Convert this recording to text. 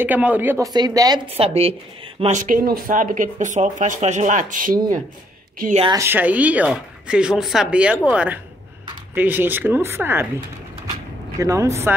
Que a maioria de vocês deve saber. Mas quem não sabe o que que o pessoal faz com as latinhas que acha aí, ó, vocês vão saber agora. Tem gente que não sabe. Que não sabe.